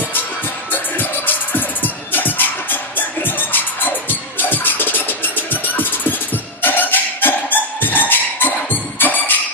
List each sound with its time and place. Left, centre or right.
0.7 s music: left